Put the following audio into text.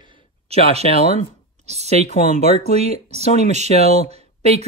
Josh Allen, Saquon Barkley, Sony Michel, Baker.